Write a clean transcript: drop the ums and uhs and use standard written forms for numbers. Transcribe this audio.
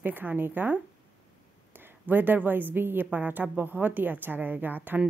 पे खाने का। वेदर वाइज भी ये पराठा बहुत ही अच्छा रहेगा, ठंडा।